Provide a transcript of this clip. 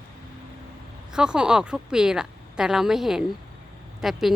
เขาคงออกทุกปีละแต่เราไม่เห็น แต่ปี